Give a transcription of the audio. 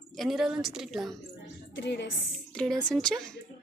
ఎన్ని రోజుల నుంచి ఇట్లా? 3 డేస్. 3 డేస్ నుంచి.